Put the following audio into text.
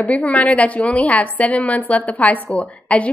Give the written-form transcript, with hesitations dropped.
A brief reminder that you only have 7 months left of high school. As you